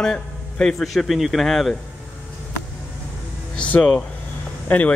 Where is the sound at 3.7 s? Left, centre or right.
Left.